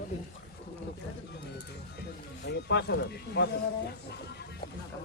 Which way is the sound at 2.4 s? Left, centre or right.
Left.